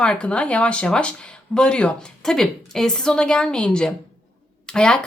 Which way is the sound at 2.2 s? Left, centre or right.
Centre.